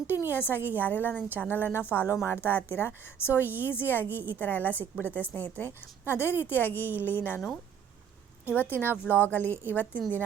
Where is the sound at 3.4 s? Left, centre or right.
Right.